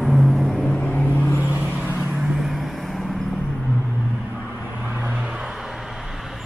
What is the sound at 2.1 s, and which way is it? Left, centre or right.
Vehicle, centre.